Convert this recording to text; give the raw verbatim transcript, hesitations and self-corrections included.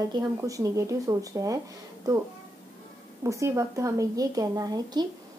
कि हम कुछ निगेटिव सोच रहे हैं, तो उसी वक्त हमें ये कहना है कि।